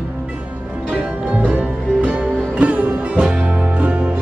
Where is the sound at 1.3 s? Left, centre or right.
Right.